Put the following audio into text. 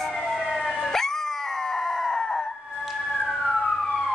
(no speech)